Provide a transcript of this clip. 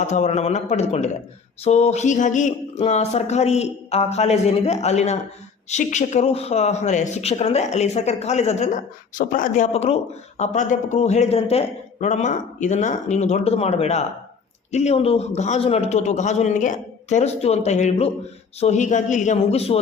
ವಾತಾವರಣವನ್ನು ಪಡೆದುಕೊಂಡಿದೆ. ಸೊ ಹೀಗಾಗಿ ಸರ್ಕಾರಿ ಆ ಕಾಲೇಜ್ ಏನಿದೆ, ಅಲ್ಲಿನ ಶಿಕ್ಷಕರು, ಅಂದರೆ ಶಿಕ್ಷಕರಂದರೆ ಅಲ್ಲಿ ಸರ್ಕಾರಿ ಕಾಲೇಜ್ ಆದ್ದರಿಂದ, ಸೊ ಪ್ರಾಧ್ಯಾಪಕರು ಹೇಳಿದ್ರಂತೆ, ನೋಡಮ್ಮ, ಇದನ್ನು ನೀನು ದೊಡ್ಡದು ಮಾಡಬೇಡ, ಇಲ್ಲಿ ಒಂದು ಗಾಜು ನಡ್ತು ಅಥವಾ ಗಾಜು ನಿನಗೆ ತೆರೆಸ್ತು ಅಂತ ಹೇಳಿಬಿಡು. ಸೊ ಹೀಗಾಗಿ ಇಲ್ಲಿಗೆ ಮುಗಿಸು.